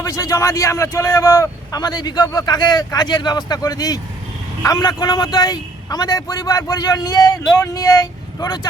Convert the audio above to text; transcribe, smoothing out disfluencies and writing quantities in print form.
অফিসে জমা দিয়ে আমরা চলে যাব, আমাদের বিকল্প কাজের ব্যবস্থা করে দিই। আমরা কোনো মতেই আমাদের পরিবার পরিজন নিয়ে লোন নিয়ে টোটো।